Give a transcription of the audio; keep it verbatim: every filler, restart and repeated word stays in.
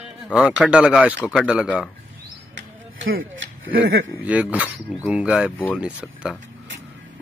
हाँ, खड्डा लगा इसको, खड्डा लगा। ये, ये गुंगा है, बोल नहीं सकता।